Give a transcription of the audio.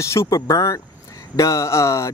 Super burnt. The